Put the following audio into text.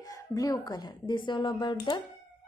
blue color. This is all about the.